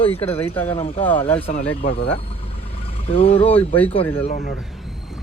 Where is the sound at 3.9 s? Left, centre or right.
Left.